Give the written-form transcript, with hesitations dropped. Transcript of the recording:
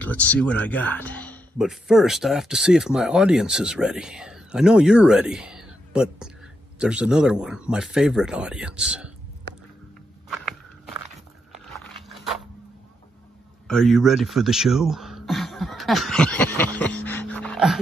Let's see what I got. But first, I have to see if my audience is ready. I know you're ready, but there's another one, my favorite audience. Are you ready for the show?